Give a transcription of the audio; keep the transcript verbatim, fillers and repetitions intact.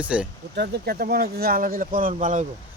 ওটা তো কেত মনে হচ্ছে আলাদা দিলে ফলন ভালো হইব।